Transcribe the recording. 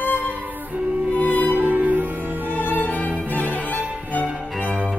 (no speech)